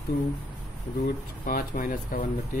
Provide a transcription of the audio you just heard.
2 root 5 minus का 1 बटे।